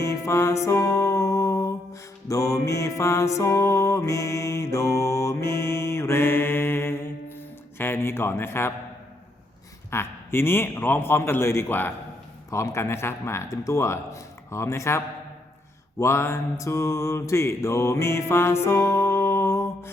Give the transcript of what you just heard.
ฟาโซ โดมีฟาโซมีโดมีเร แค่นี้ก่อนนะครับ อ่ะ ทีนี้ร้องพร้อมกันเลยดีกว่า พร้อมกันนะครับ มาเต็มตัว พร้อมนะครับ one two three โดมีฟาโซ